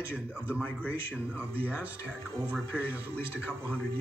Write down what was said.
Legend of the migration of the Aztec over a period of at least a couple hundred years.